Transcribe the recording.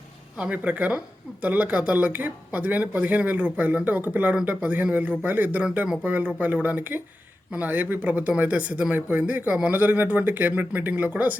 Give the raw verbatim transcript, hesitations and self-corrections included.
హామీ ప్రకారం తల్లుల ఖాతాల్లోకి పదిహేను పదిహేను వేల రూపాయలు, అంటే ఒక పిల్లాడు ఉంటే పదిహేను వేల రూపాయలు, ఇద్దరుంటే ముప్పై వేల రూపాయలు ఇవ్వడానికి మన ఏపీ ప్రభుత్వం అయితే సిద్ధమైపోయింది. ఇక మొన్న జరిగినటువంటి కేబినెట్ మీటింగ్లో కూడా.